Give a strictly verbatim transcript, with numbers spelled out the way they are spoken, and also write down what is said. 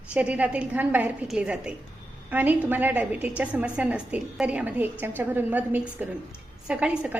शरीरातील घाण बाहेर फेकली जाते. आणि तुम्हाला डायबिटीजच्या समस्या नसतील तर यामध्ये एक चमचा भरून मध मिक्स करून सकाळी सकाळी.